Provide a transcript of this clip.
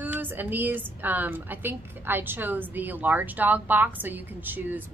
And these, I think I chose the large dog box, so you can choose